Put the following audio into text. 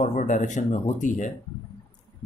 Forward direction में होती है।